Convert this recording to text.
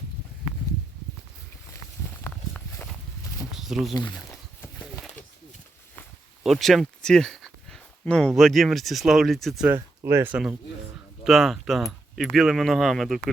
Зрозуміло. От чим ці, ну, Владимирці славляться, це лисину. Так. І білими ногами до.